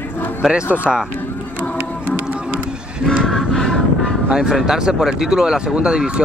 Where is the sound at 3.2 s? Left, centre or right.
Centre.